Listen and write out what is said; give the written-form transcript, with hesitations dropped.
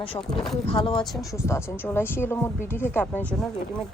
সকলে খুবই ভালো আছেন, সুস্থ আছেন। চলে আসি এলোমোড বিডি থেকে আপনার জন্য রেডিমেড।